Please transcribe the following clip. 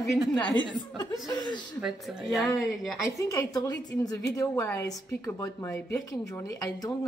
Been nice. But yeah. I think I told it in the video where I speak about my Birkin journey. I don't